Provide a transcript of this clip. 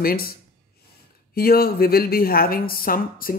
Means here we will be having some